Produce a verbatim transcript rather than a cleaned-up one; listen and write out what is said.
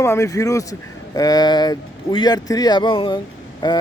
আমি Firoz we are three এবং।